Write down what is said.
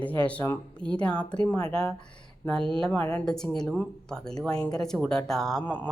ശേഷം ഈ രാത്രി മഴ, നല്ല മഴ ഉണ്ടെച്ചെങ്കിലും പകൽ ഭയങ്കര ചൂടാട്ടോ. ആ.